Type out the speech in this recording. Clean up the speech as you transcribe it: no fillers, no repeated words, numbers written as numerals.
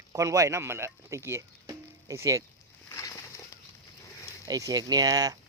คอนวอยนำมันละตะกี้ ไอ้เสก ไอ้เสกเนี่ย